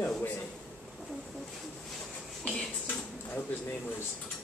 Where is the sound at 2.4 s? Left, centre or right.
Left.